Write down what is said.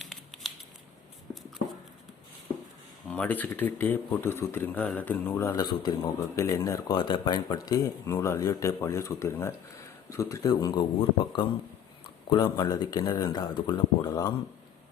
மடிச்சுக்கிட்டு tape போட்டு சுற்றிடுங்க அல்லது நூலால் சுற்றிடுங்க. உங்கள் கையில் என்ன இருக்கோ அதை பயன்படுத்தி நூலாலேயோ டேப்பாலேயோ சுற்றிடுங்க. சுற்றிட்டு உங்கள் ஊர் பக்கம் குளம் அல்லது கிணறு இருந்தால் அதுக்குள்ளே போடலாம்.